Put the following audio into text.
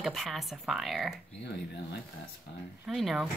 A pacifier. Really don't like pacifiers. I know.